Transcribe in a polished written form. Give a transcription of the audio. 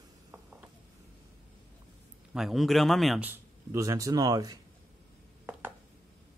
Aí, 1 grama a menos, 209.